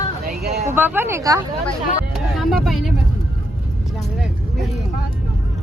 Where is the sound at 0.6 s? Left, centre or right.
Centre.